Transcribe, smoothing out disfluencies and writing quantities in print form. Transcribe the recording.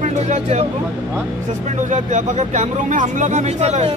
Suspend हो जाते आप, सस्पेंड हो जाते आप अगर कैमरों में हम लोग का नहीं चला है।